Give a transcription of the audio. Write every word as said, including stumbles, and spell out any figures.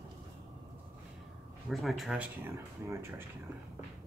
Where's my trash can? I need my trash can.